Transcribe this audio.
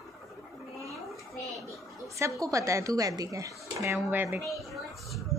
सबको पता है तू वैदिक है। मैं हूँ वैदिक।